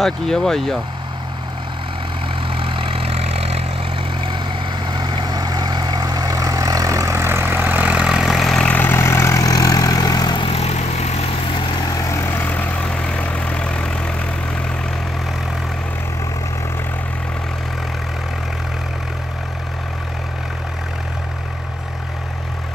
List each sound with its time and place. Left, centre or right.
0.0 s speech: centre
4.8 s vehicle: right; by 8.6 s centre
8.6 s vehicle: left
9.0 s vehicle: left
12.3 s vehicle: left